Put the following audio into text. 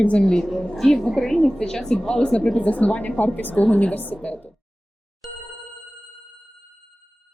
Землі. І в Україні в цей час відбувалося, наприклад, заснування Харківського університету.